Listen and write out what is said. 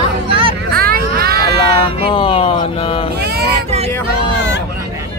A la mona.